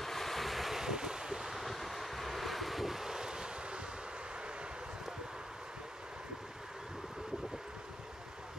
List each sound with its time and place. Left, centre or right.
0.0 s waves: centre
1.6 s vehicle: centre